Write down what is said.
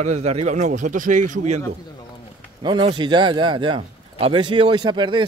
Desde arriba. No, vosotros seguís subiendo. No, no, sí, ya. A ver si vais a perder.